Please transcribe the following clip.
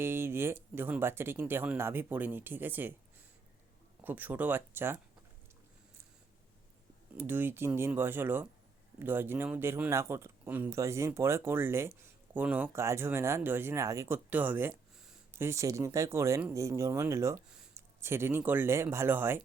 এই যে দেখুন বাচ্চাটি কিন্তু এখন নাভি পড়েনি, ঠিক আছে, খুব ছোট বাচ্চা, 2-3 দিন বয়স হলো। 10 দিনের মধ্যে এরকম না 10 দিন পরে করলে কোনো কাজ হবে না, 10 দিনের আগে করতে হবে। যদি সেদিনকার করেন, যেদিন জন্ম নিল সেদিনই করলে ভালো হয়।